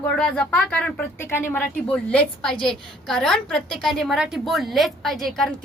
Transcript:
गोडवा जपा, कारण प्रत्येकाने मराठी बोललेच पाहिजे, कारण प्रत्येकाने मराठी बोललेच पाहिजे, कारण.